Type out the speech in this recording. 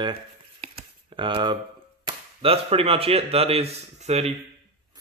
That's pretty much it. That is 30.